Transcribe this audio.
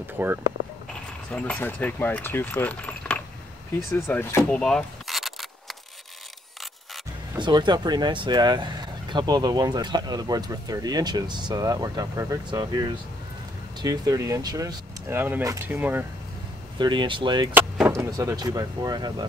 Support. So I'm just going to take my 2-foot pieces I just pulled off. So it worked out pretty nicely. A couple of the ones I cut out of the boards were 30 inches, so that worked out perfect. So here's two 30 inches, and I'm going to make two more 30-inch legs from this other 2x4 I had left.